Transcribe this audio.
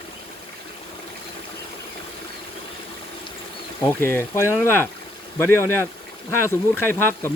โอเค เพราะฉะนั้นว่าบ่าเดี่ยวเนี่ย ถ้าสมมุติใค่พักก็